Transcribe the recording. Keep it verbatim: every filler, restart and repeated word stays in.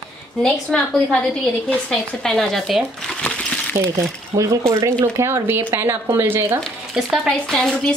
Next मैं आपको दिखा देती हूँ, ये देखिए इस टाइप से पेन आ जाते हैं। ये देखिए बिल्कुल cold drink look है और ये पेन आपको मिल जाएगा। इसका price ten rupees.